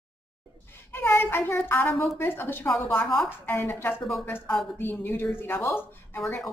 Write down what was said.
Hey guys, I'm here with Adam Boqvist of the Chicago Blackhawks and Jesper Boqvist of the New Jersey Devils, and we're going to